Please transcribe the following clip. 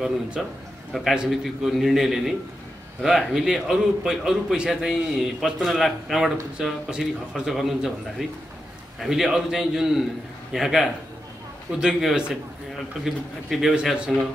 गर्नुहुन्छ र कार्य समितिको निर्णयले नै। र हामीले अरू पैसा चाहिँ 55 लाख कहाँबाट पुग्छ, कसरी खर्च गर्नुहुन्छ भन्दाखेरि हामीले अरू चाहिँ जुन यहाँका उद्योगिक व्यवसायहरूसँग।